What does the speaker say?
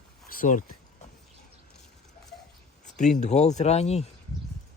Сорт Спринт Голд ранній.